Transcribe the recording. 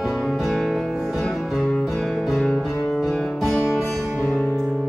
(no speech)